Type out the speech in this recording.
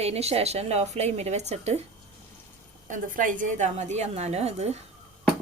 അതിന് ശേഷം ലോ ഫ്ലെയിമിൽ വെച്ചിട്ട് ഇത് ഫ്രൈ ചെയ്താൽ മതി. എന്നാലും ഇത്.